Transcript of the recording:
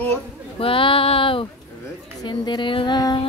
Wow. Cinderella.